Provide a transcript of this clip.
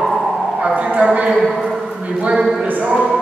Aquí también mi buen profesor.